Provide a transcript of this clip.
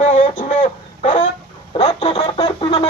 হয়েছিল, কারণ রাজ্য সরকার তৃণমূল।